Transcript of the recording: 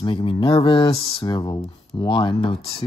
Making me nervous. We have a 1, no 2.